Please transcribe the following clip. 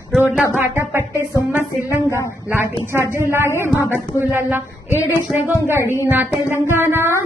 రోడ్ల బాట పట్టే సొమ్మ సిల్లంగా, లాఠీ చార్జులాయే మా బతుకులల్లా, ఏడేసిన గొంగడి నా తెలంగాణ.